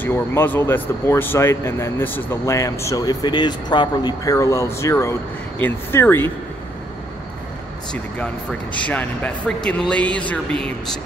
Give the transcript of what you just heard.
Your muzzle, that's the bore sight, and then this is the lam. So if it is properly parallel zeroed, in theory, see the gun freaking shining back, freaking laser beams.